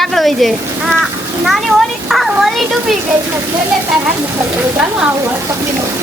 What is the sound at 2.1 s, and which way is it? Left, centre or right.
Speech, centre.